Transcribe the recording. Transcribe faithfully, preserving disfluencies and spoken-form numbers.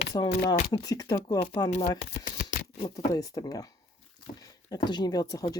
Są na TikToku o pannach, no to to jestem ja. Jak ktoś nie wie, o co chodzi,